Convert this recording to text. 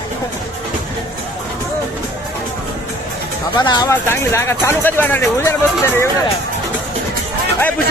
आम्हाला चांगली जागा चालू कधी होणार नाही? उद्या बसू दे रे, एवढं. अय,.